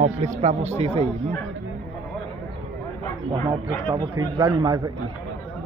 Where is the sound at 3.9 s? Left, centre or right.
Centre.